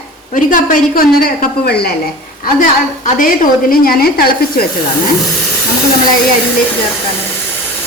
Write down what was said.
ഒരു കപ്പ് അരിക്ക് 1.5 കപ്പ് വെള്ളമല്ലേ, അത് അതേ തോതിൽ ഞാൻ തിളപ്പിച്ച് വെച്ചതാണ്. നമുക്ക് നമ്മളെ ഈ അരിയിലേക്ക് ചേർക്കാം.